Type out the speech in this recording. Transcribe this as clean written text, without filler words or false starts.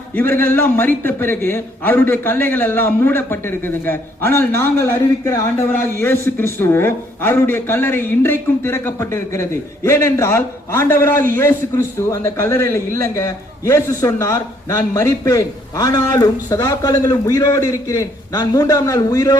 இவர்கள் எல்லாம் மரித்த பிறகு அவருடைய கல்லைகள் எல்லாம் மூடப்பட்டிருக்குதுங்க. ஆனால் நாங்கள் அறிவிக்கிற ஆண்டவராக இயேசு கிறிஸ்துவோ அவருடைய கல்லறை இன்றைக்கும் திறக்கப்பட்டிருக்கிறது. ஏனென்றால் ஆண்டவராக இயேசு கிறிஸ்து அந்த கல்லறையில இல்லைங்க. இயேசு சொன்னார், நான் மரிப்பேன், ஆனாலும் சதா காலங்களும் உயிரோடு இருக்கிறேன். நான் மூன்றாம் நாள் உயிரோடு.